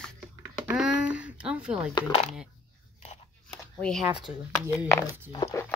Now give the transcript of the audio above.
I don't feel like drinking it. We have to. Yeah, you have to.